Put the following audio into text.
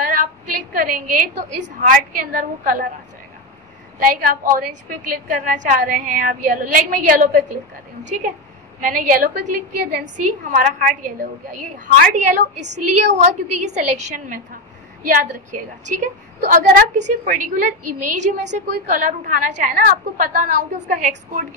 आप क्लिक करेंगे तो इस हार्ट के अंदर वो कलर आ जाएगा। लाइक आप ऑरेंज पे क्लिक करना चाह रहे हैं, आप येलो, लाइक मैं येलो पे क्लिक कर रही हूँ, ठीक है, मैंने येलो पे क्लिक किया, then सी हमारा हार्ट येलो हो गया। ये हार्ट येलो इसलिए हुआ क्योंकि ये सिलेक्शन में था, याद रखिएगा, ठीक है। तो अगर आप किसी पर्टिकुलर इमेज में से कोई कलर उठाना चाहें ना, आपको पता ना हो कि उसका हेक्स कोड।